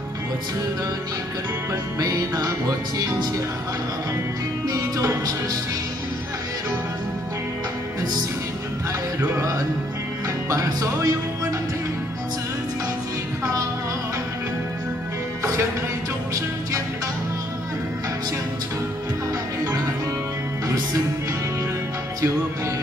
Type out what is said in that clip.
我知道你根本没那么坚强，你总是心太软，心太软，把所有问题自己去扛。相爱总是简单，相处太难，不是女人就别。